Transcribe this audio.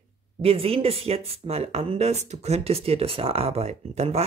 Wir sehen das jetzt mal anders, du könntest dir das erarbeiten. Dann war